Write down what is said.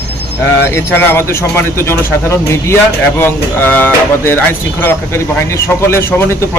এছাড়া আমাদের সম্মানিত জনসাধারণ, মিডিয়া এবং আমাদের আইন শৃঙ্খলা রক্ষাকারী বাহিনীর সকলের সমন্বিত।